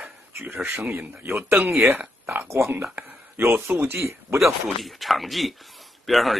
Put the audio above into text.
举着声音的，有灯爷打光的，有速记，不叫速记，场记，边上。